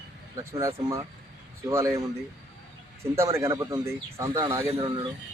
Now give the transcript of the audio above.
లక్ష్మీనరసింహ శివాలయం ఉంది, చింతామణి గణపతి ఉంది, సంతాన నాగేంద్ర ఉన్నాడు.